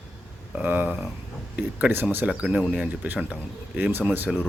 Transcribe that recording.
ఎక్కడి సమస్యలు అక్కడనే ఉన్నాయని చెప్పేసి అంటా ఉన్నారు. ఏం సమస్యలు?